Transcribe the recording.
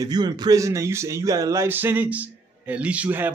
If you in prison and you got a life sentence, at least you have